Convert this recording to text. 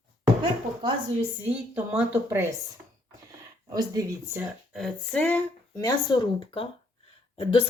Тепер показую свій томатопрес. Ось дивіться, це м'ясорубка. До